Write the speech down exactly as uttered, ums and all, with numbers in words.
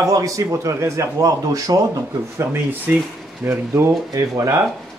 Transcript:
Avoir ici votre réservoir d'eau chaude, donc vous fermez ici le rideau et voilà.